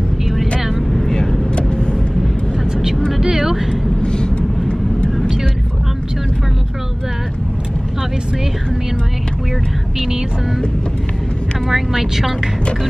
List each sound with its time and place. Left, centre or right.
0.9 s vehicle: centre
1.5 s vehicle: left
3.1 s vehicle: centre
4.0 s vehicle: left
11.7 s speech: centre